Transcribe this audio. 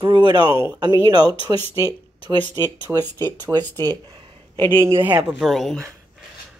Screw it on. I mean, you know, twist it, twist it, twist it, twist it. And then you have a broom.